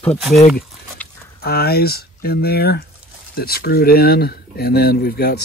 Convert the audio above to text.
Put big eyes in there that screwed in, and then we've got